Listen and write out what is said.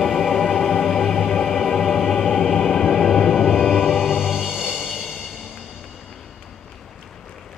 (no speech)